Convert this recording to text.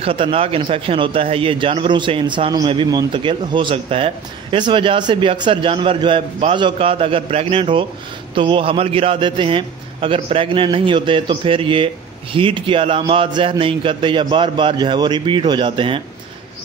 ख़तरनाक इन्फेक्शन होता है। ये जानवरों से इंसानों में भी मुंतकिल हो सकता है। इस वजह से भी अक्सर जानवर जो है बाज़ औक़ात अगर प्रेग्नेंट हो तो वो हमल गिरा देते हैं, अगर प्रेग्नेंट नहीं होते तो फिर ये हीट की अलामात ज़ाहिर नहीं करते या बार बार जो है वो रिपीट हो जाते हैं।